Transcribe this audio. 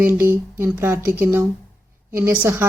വേണ്ടി ഞാൻ പ്രാർത്ഥിക്കുന്നു. എന്നെ.